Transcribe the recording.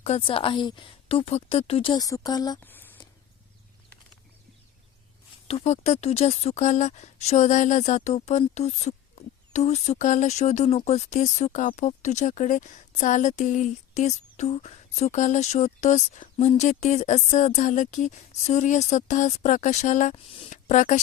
सुखाचं आहे. तू फक्त तुझ्या सुखाला शोधायला जातो, पण तू सुखाला शोधू नकोस. ते सुख आपोआप तुझ्याकडे चालत येईल. तेच तू सुखाला शोधतोस म्हणजे ते असं झालं की सूर्य स्वतःच प्रकाशाला.